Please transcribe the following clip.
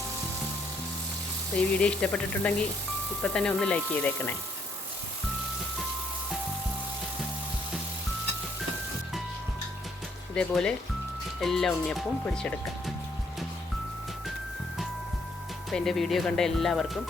അപ്പോൾ ഈ വീഡിയോ ഇഷ്ടപ്പെട്ടിട്ടുണ്ടെങ്കിൽ ഇപ്പം തന്നെ ഒന്ന് ലൈക്ക് ചെയ്തേക്കണേ. ഇതേപോലെ എല്ലാ ഉണ്ണിയപ്പവും പൊരിച്ചെടുക്കാം. അപ്പോൾ എന്റെ വീഡിയോ കണ്ട എല്ലാവർക്കും